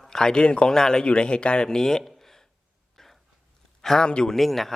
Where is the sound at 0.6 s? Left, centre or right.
Centre.